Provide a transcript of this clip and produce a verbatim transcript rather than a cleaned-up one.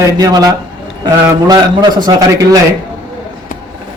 यांनी आम्हाला अ, मुळा मुळाचं सहकार्य केलेलं आहे.